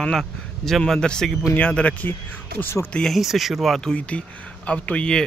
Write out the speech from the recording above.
जब मदरसे की बुनियाद रखी उस वक्त यहीं से शुरुआत हुई थी। अब तो ये।